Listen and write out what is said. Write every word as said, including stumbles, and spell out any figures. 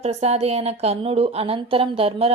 ప్రసాది అయిన కర్ణుడు అనంతరం ధర్మరాజు.